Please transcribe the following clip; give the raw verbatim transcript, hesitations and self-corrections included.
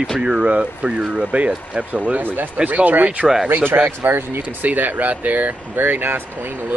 For your uh, for your uh, bed, absolutely. That's, that's the it's called Retrax. Retrax okay. version. You can see that right there. Very nice, clean look.